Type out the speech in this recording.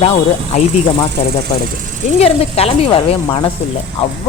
தான் ஒரு ஐதீகமாக கருதப்படுது. இங்கேருந்து கிளம்பி வரவே மனசு இல்லை, அவ்வளோ.